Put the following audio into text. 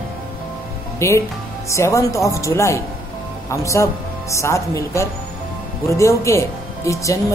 Date 7th of July हम सब साथ मिलकर गुरुदेव के इस जन्म।